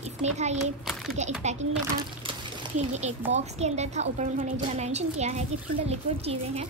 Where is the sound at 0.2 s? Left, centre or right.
Right.